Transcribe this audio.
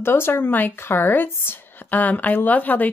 Those are my cards. I love how they